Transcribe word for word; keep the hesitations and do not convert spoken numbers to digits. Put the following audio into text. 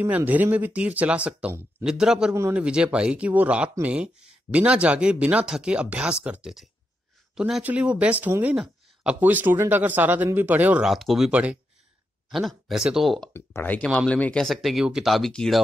मैं अंधेरे में भी तीर चला सकता हूं। निद्रा पर उन्होंने विजय पाई कि वो रात में बिना जागे बिना थके अभ्यास करते थे, तो नेचुरली वो बेस्ट होंगे ही ना। अब कोई स्टूडेंट अगर सारा दिन भी पढ़े और रात को भी पढ़े, है ना, वैसे तो पढ़ाई के मामले में कह सकते हैं कि वो किताबी कीड़ा।